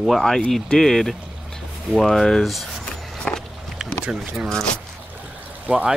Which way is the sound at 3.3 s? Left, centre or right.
Left.